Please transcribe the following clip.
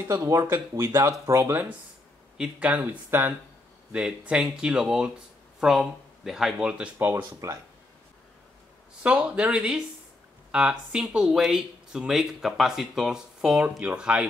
Worked without problems. It can withstand the 10 kilovolts from the high voltage power supply. So there it is, a simple way to make capacitors for your high